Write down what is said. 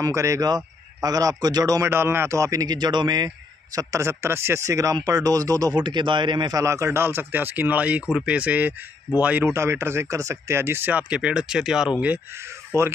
काम करेगा। अगर आपको जड़ों में डालना है तो आप इनकी जड़ों में 70-70 80-80 ग्राम पर डोज 2-2 फुट के दायरे में फैलाकर डाल सकते हैं। उसकी नड़ाई खुरपे से, बुआई रोटावेटर से कर सकते हैं, जिससे आपके पेड़ अच्छे तैयार होंगे। और।